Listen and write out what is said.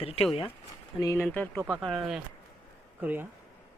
तरी ठेवूया आणि नंतर टोपा करूया.